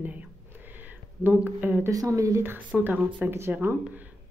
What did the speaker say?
Donc 200 مليلتر 145 درهم.